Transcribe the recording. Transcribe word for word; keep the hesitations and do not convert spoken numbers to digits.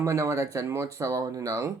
ಅಮ್ಮನವರ ಜನ್ಮೋತ್ಸವವನ್ನು ನಾವು.